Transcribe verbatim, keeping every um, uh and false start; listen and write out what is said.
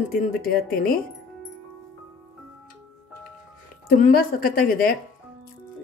ತಿಂದ್ಬಿಟ್ಟು ಹೇಳ್ತೀನಿ. ತುಂಬ ಸಖತ್ತಾಗಿದೆ.